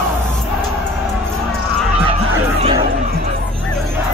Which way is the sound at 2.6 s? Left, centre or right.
Right.